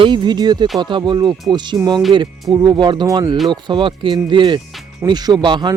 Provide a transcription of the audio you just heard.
এই ভিডিওতে কথা বলবো পশ্চিমবঙ্গের পূর্ব বর্ধমান লোকসভা কেন্দ্রের 1952।